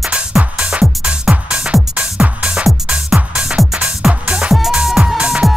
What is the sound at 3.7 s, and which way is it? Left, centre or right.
Music, right.